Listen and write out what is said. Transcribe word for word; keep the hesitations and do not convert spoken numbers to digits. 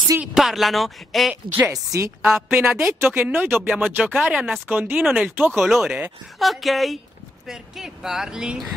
Sì, parlano. E Jessie ha appena detto che noi dobbiamo giocare a nascondino nel tuo colore. Ok. Perché parli?